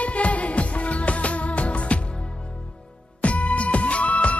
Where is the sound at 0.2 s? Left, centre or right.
Left.